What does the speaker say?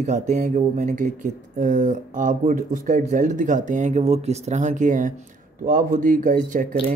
दिखाते हैं कि वो मैंने क्लिक किया, आपको उसका रिजल्ट दिखाते हैं कि वो किस तरह के हैं। तो आप खुद ही गाइस चेक करें।